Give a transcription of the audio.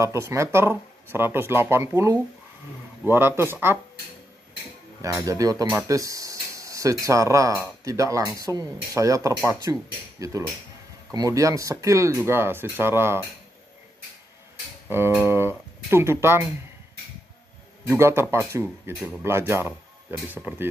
100 meter, 180, 200 up. Ya, jadi otomatis secara tidak langsung saya terpacu gitu loh. Kemudian skill juga secara tuntutan juga terpacu gitu loh, belajar. Jadi seperti